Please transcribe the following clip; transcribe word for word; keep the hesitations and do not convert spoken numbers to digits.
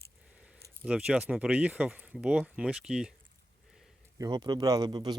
Завчасно приїхав, бо мишки його прибрали би без.